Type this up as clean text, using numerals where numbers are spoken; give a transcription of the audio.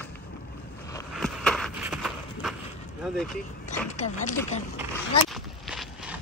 यहाँ देखी। बंद कर, बंद कर।